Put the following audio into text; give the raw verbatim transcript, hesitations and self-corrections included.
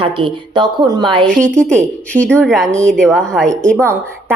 থাকে, তখন মায়ের সিঁথিতে সিঁদুর রাঙিয়ে দেওয়া হয় এবং।